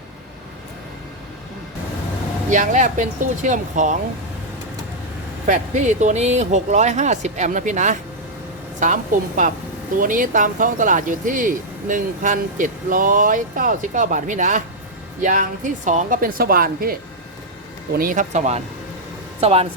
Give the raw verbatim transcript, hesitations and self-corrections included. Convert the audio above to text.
อย่างแรกเป็นตู้เชื่อมของ แฟดพี่ตัวนี้ หกร้อยห้าสิบ แอมป์นะพี่นะ สามปุ่มปรับตัวนี้ตามท้องตลาดอยู่ที่ หนึ่งพันเจ็ดร้อยเก้าสิบเก้า บาทพี่นะ อย่างที่สองก็เป็นสว่านพี่ ตัวนี้ครับสว่าน สว่าน